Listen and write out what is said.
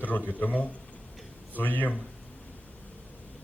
Роки тому своїм.